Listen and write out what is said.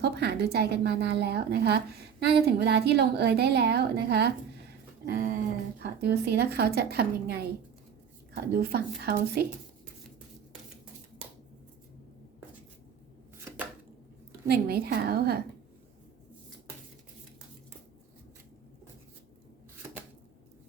คบหาดูใจกันมานานแล้วนะคะ น่าจะถึงเวลาที่ลงเอยได้แล้วนะคะ ขอดูซิแล้วเขาจะทำยังไง ขอดูฝั่งเขาสิ หนึ่งไม้เท้าค่ะ